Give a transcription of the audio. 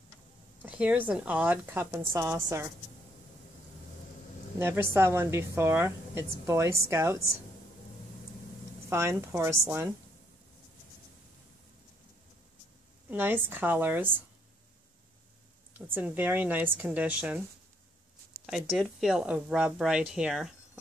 Here's an odd cup and saucer. Never saw one before. It's Boy Scouts. Fine porcelain. Nice colors. It's in very nice condition. I did feel a rub right here.